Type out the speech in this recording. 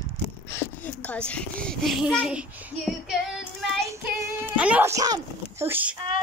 Because you can make it. I know I can.